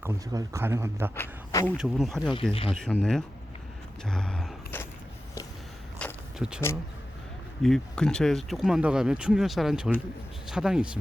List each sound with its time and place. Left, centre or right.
0.0 s speech: centre
1.1 s a man's voice: centre
2.3 s speech: left
2.6 s speech: centre
4.0 s a sound: centre
6.0 s walk: centre
7.6 s speech: centre